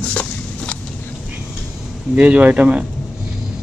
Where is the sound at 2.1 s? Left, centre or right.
Right.